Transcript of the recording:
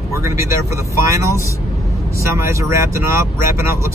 We're going to be there for the finals. Semis are wrapping up. Looks